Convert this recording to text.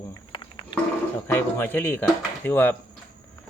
แล้วไข่บักหอยเชอรี่ก็ถือว่า